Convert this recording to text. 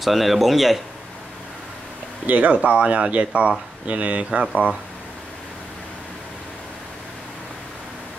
Sợi này là 4 dây. Dây rất là to nha, dây to, dây này khá là to.